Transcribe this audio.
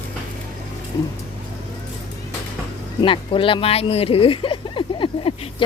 หนักผลไม้มือถือ จะ